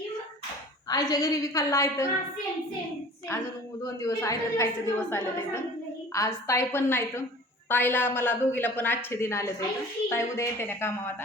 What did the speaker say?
आईच्या घरी बी खाल्लं आहे तर. Same same. अजून 2 दिवस आहे तर खायचे दिवस आले तिथं. आज ताई पण नाही तर ताईला मला दोघीला पण आजचे दिन आले तिथं. ताई उद्या येते ना कामावर आता.